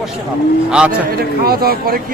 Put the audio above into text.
আচ্ছা, এটা খাওয়া দাওয়া করে কি?